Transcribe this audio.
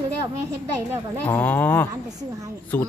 แล้วแม่เฮ็ดได้แล้วก็เลย อ๋อ ให้หลานไปซื้อให้ สูตร